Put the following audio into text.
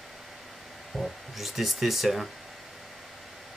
Bon, juste tester, c'est rien.